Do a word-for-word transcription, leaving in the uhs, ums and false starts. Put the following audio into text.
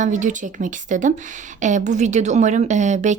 Video çekmek istedim. E, bu videoda umarım e, belki